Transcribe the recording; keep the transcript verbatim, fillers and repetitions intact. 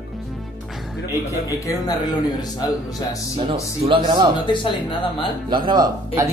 Es que, es que es una regla universal. O sea, si, si, Bueno, tú lo has grabado. Si no te sale nada mal. ¿Lo has grabado?